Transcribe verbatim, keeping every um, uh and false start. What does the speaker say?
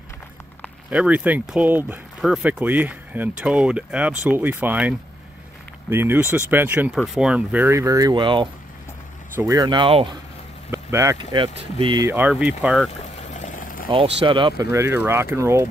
Everything pulled perfectly and towed absolutely fine. The new suspension performed very, very well. So we are now back at the R V park, all set up and ready to rock and roll.